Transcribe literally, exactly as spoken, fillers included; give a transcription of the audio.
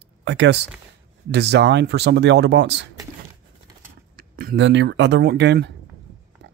I guess, design for some of the Autobots than the other one game.